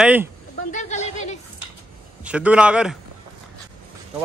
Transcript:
नहीं। बंदर गले पे ने। सिद्धू नागर।